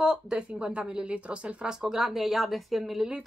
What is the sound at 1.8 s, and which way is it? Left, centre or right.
Speech, centre.